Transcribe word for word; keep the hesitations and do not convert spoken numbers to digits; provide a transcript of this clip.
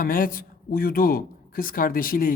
Ahmet uyudu. Kız kardeşiyle.